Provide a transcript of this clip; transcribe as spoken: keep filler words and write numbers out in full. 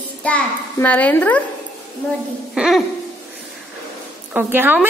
Star. Narendra Modi. Okay, how many?